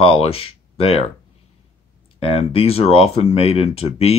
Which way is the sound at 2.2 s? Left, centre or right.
Left.